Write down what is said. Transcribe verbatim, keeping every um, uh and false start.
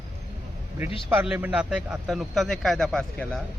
British पार्लमेंटनं आता एक आत्ता नुकताच एक कायदा पास केला.